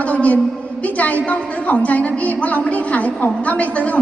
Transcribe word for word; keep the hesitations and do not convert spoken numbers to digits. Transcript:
ตู้เย็นพี่ใจต้องซื้อของใช้นะพี่เพราะเราไม่ได้ขายของถ้าไม่ซื้อของ